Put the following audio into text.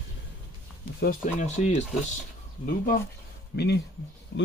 The first thing I see is this looper, mini.